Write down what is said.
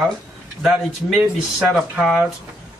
That it may be set apart.